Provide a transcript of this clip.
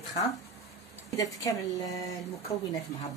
درت كامل المكونات مع.